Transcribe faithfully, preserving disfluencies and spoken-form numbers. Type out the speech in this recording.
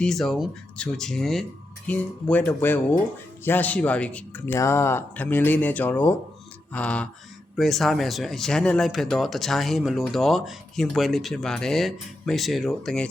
သီးစုံချိုချဉ်ဟင်းပွဲတစ်ပွဲကိုရရှိပါပြီခင်ဗျာ။ထမင်းလေးနဲ့ကျွန်တော်တို့အာတွဲစားမယ်ဆိုရင်အရမ်းနဲ့လိုက်ဖက်တော့တခြားဟင်းမလို့တော့ဟင်းပွဲလေးဖြစ်ပါတယ်မိတ်ဆွေတို့တငယ်။